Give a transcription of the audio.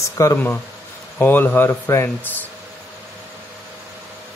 Karma, all her friends.